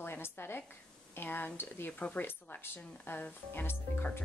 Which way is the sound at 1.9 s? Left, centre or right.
Centre.